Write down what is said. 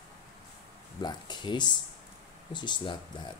Black case, which is not bad.